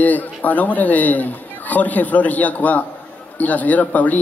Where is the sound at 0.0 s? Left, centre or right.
Left.